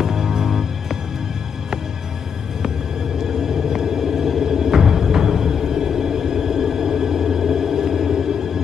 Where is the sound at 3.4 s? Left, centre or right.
Centre.